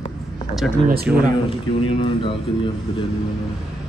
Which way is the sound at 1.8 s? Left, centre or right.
Centre.